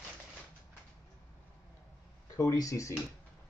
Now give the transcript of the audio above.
Cody Ceci.